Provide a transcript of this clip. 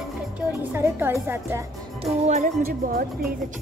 करके और ये सारे टॉयज़ आता है, तो वो वाला मुझे बहुत प्लेस अच्छी।